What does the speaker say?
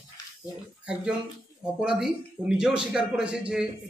একজন অপরাধী, ও নিজেও স্বীকার করেছে যে।